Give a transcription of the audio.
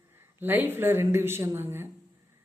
லைஃப்பில் ரெண்டு விஷயந்தாங்க.